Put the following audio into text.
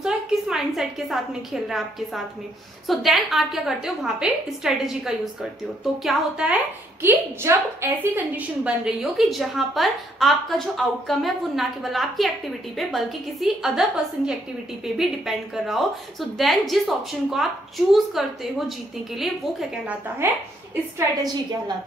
किस माइंडसेट के साथ में खेल रहा है आपके साथ में। सो then आप क्या करते हो, वहां पे स्ट्रेटेजी का यूज करते हो। तो क्या होता है कि जब ऐसी कंडीशन बन रही हो कि जहां पर आपका जो आउटकम है वो ना केवल आपकी एक्टिविटी पे बल्कि किसी अदर पर्सन की एक्टिविटी पे भी डिपेंड कर रहा हो, सो then जिस ऑप्शन को आप चूज करते हो जीतने के लिए वो क्या कहलाता है, स्ट्रेटेजी कहलाता है।